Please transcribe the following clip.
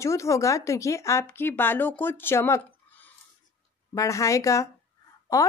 होगा तो ये आपकी बालों को चमक बढ़ाएगा और।